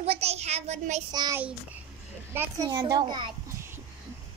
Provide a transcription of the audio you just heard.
What I have on my side. That's a Yeah, sugat.